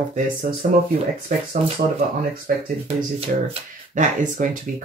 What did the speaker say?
Of this. So some of you expect some sort of an unexpected visitor that is going to be.